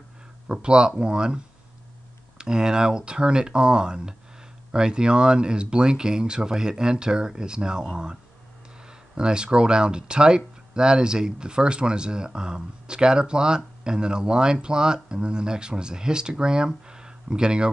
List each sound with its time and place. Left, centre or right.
0.5 s speech: right